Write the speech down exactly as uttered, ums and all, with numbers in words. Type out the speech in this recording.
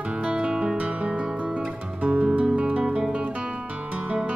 (no speech)